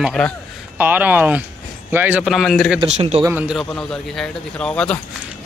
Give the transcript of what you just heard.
आ रहा हूँ गाइस, अपना मंदिर के दर्शन तो हो गए। मंदिर अपना उधर की साइड दिख रहा होगा तो।